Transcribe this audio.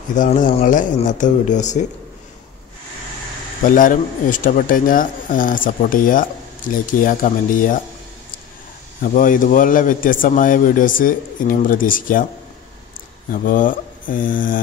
ഇതാണ് ഞങ്ങളെ ഇന്നത്തെ വീഡിയോസ്. അപ്പോൾ എല്ലാവരും ഇഷ്ടപ്പെട്ട് കഴിഞ്ഞാൽ സപ്പോർട്ട് ചെയ്യുക, ലൈക്ക് ചെയ്യുക, കമൻറ്റ് ചെയ്യുക. അപ്പോൾ ഇതുപോലുള്ള വ്യത്യസ്തമായ വീഡിയോസ് ഇനിയും പ്രതീക്ഷിക്കാം. അപ്പോൾ.